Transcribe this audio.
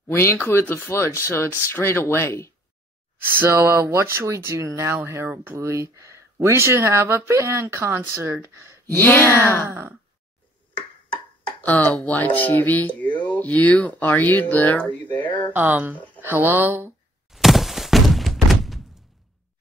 We include the footage, so it's straight away. So, what should we do now, Harold Bluey? We should have a band concert! Yeah! YTV? You? Are you there? Are you there? Hello?